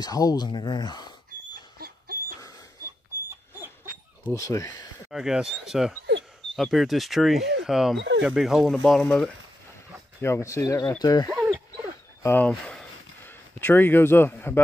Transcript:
Holes in the ground. We'll see. All right, guys, so up here at this tree, got a big hole in the bottom of it. Y'all can see that right there. The tree goes up about